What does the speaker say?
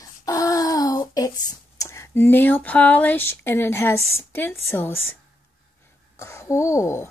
Oh, it's nail polish and it has stencils. Cool.